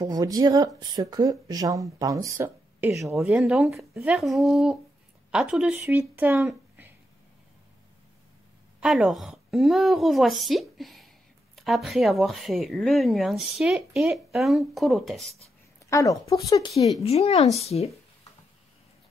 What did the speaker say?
Pour vous dire ce que j'en pense. Et je reviens donc vers vous. À tout de suite. Alors, me revoici après avoir fait le nuancier et un colotest. Alors, pour ce qui est du nuancier,